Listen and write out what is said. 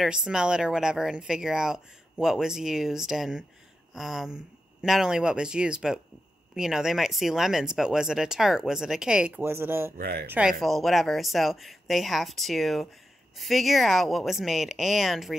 Or smell it or whatever and figure out what was used, and not only what was used, but, you know, they might see lemons, but was it a tart? Was it a cake? Was it a trifle? Whatever. So they have to figure out what was made and